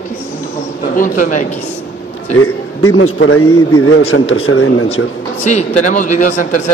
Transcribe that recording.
.mx. Sí. Vimos por ahí videos en tercera dimensión. Sí, tenemos videos en tercera.